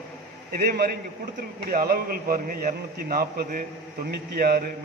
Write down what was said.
இதே மாதிரி இங்கே கொடுத்துருக்கக்கூடிய அளவுகள் பாருங்கள், 240, 96.